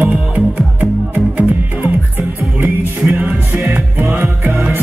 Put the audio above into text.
Chcę tulić, śmiać się, płakać.